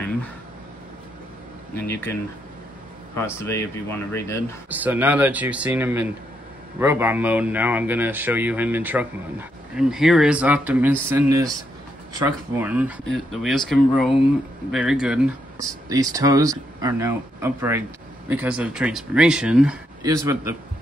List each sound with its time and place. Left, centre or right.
1.9 s speech: centre
3.3 s speech: centre
4.6 s speech: centre